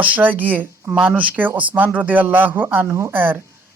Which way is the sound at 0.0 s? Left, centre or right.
Right.